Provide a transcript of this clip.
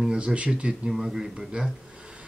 Меня защитить не могли бы, да?